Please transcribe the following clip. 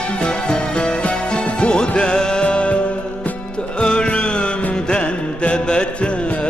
Bu dert ölümden de beter.